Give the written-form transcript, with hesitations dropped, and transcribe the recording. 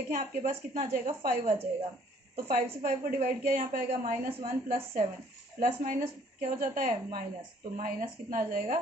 देखें आपके पास कितना आ जाएगा, 5 आ जाएगा। तो 5 से 5 को डिवाइड किया, यहाँ पे आएगा -1 + 7, प्लस माइनस क्या हो जाता है माइनस, तो माइनस कितना आ जाएगा।